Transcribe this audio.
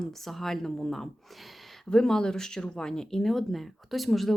В загальному нам. Ви мали розчарування і не одне. Хтось, можливо,